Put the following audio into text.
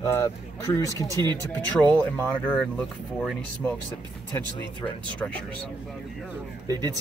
Crews continued to patrol and monitor and look for any smokes that potentially threatened structures. They did.